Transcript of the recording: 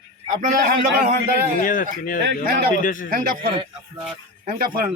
আপনারা hand over নিয়ে যাচ্ছি, নিয়ে যাচ্ছি। হ্যান্ড আপ করেন, হ্যান্ড আপ করেন।